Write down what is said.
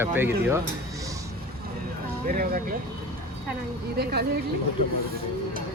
ಹೇಗಿದೆಯೋ? ಇದೆ ಖಾಲಿ ಆಗಲಿ.